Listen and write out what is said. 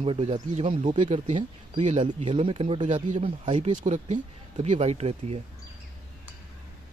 Convert हो जाती है। जब हम लो पे करते हैं तो ये येलो में कन्वर्ट हो जाती है, जब हम हाई पे इसको रखते हैं तब ये वाइट रहती है।